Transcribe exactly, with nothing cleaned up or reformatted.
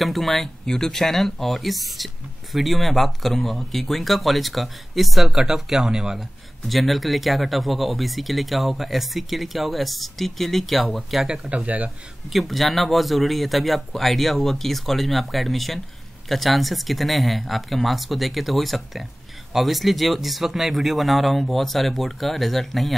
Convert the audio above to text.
Welcome to my YouTube channel. और इस video में बात करूंगा कि गोयनका कॉलेज का इस साल कट ऑफ क्या होने वाला है। जनरल के लिए क्या कट ऑफ होगा, ओबीसी के लिए क्या होगा, एससी के लिए क्या होगा, एसटी के लिए क्या होगा, क्या क्या कट ऑफ जाएगा, क्योंकि जानना बहुत ज़रूरी है, तभी आपको आइडिया होगा कि इस कॉलेज में आपका एडमिशन का चांसेस कितने हैं। आपके मार्क्स को देख के तो हो ही सकते हैं। ऑब्वियसली जो जिस वक्त मैं वीडियो बना रहा हूँ बहुत सारे बोर्ड का रिजल्ट नहीं।